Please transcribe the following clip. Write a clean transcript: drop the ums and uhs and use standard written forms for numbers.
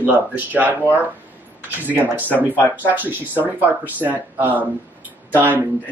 Love this Jaguar. She's again like 75%. Actually, she's 75% diamond.